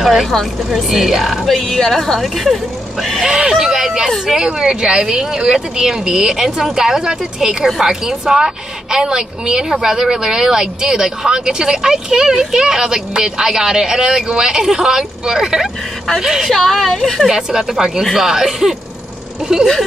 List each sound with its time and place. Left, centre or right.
0.0 s a woman's voice: centre
3.3 s speech: centre
3.5 s speech: centre
16.4 s a woman's voice: centre
17.0 s a woman's voice: centre